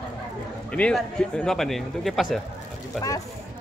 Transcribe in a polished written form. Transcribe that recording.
Ini apa nih? Untuk kipas ya? Kipas ya?